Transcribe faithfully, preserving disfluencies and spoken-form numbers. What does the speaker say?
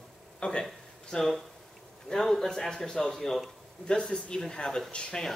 Okay, so now let's ask ourselves, you know, does this even have a chance?